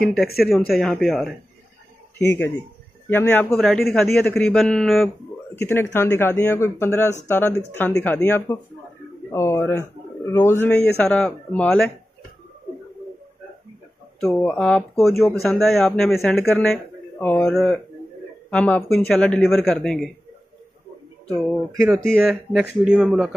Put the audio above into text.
Texture जो सा यहाँ पे आ रहा है। ठीक है जी, ये हमने आपको वैरायटी दिखा दी है, तकरीबन कितने थान दिखा दिए हैं, कोई 15-17 थान दिखा दिए हैं आपको। और रोल्स में ये सारा माल है, तो आपको जो पसंद आए आपने हमें सेंड करना है और हम आपको इंशाल्लाह डिलीवर कर देंगे। तो फिर होती है नेक्स्ट वीडियो में मुलाकात।